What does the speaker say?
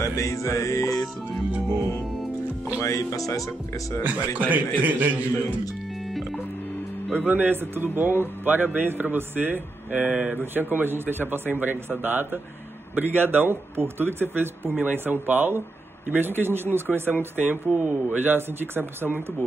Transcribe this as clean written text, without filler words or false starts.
Parabéns aí, tudo de bom. Vamos aí passar essa quarentena aí junto. Oi, Vanessa, tudo bom? Parabéns pra você. Não tinha como a gente deixar passar em branco essa data. Brigadão por tudo que você fez por mim lá em São Paulo. E mesmo que a gente não se conheça há muito tempo, eu já senti que você é uma pessoa muito boa.